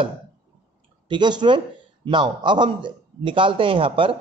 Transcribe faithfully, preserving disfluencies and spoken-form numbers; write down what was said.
ठीक है student, now अब हम निकालते हैं यहाँ पर।